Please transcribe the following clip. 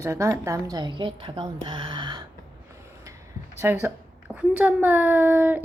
여자가 남자에게 다가온다. 자, 그래서 혼잣말.